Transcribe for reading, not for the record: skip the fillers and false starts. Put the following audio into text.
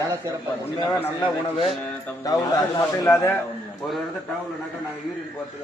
உண்மையாகவே நல்ல உணவு, டவுல். அது மட்டும் இல்லாத ஒரு இடத்துல டவுல்னாக்கா நாங்கள் யூரின் போகிறதுக்கு.